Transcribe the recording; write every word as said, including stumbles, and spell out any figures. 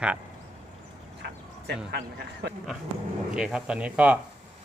ขาด ทันเสร็จทันไหมฮะ โอเคครับ ตอนนี้ก็